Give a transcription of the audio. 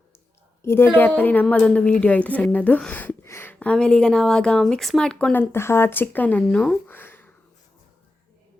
ಇದೇ ಗ್ಯಾಪಲ್ಲಿ ನಮ್ಮದೊಂದು ವೀಡಿಯೋ ಆಯಿತು ಸಣ್ಣದು. ಆಮೇಲೆ ಈಗ ನಾವಾಗ ಮಿಕ್ಸ್ ಮಾಡಿಕೊಂಡಂತಹ ಚಿಕನನ್ನು.